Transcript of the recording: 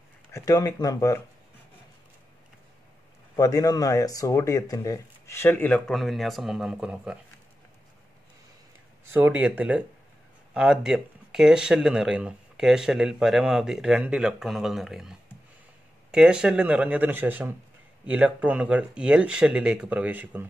Atomic number 11 സോഡിയത്തിന്റെ shell electron വിന്യാസം ഒന്ന് നമുക്ക് നോക്കാം. സോഡിയത്തിൽ ആദ്യം കെ ഷെല്ല് നിറയുന്നു. കെ ഷെല്ലിൽ പരമാവധി 2 ഇലക്ട്രോണുകൾ നിറയുന്നു. കെ ഷെല്ല് നിറഞ്ഞതിനു ശേഷം ഇലക്ട്രോണുകൾ എൽ ഷെല്ലിലേക്ക് പ്രവേശിക്കുന്നു.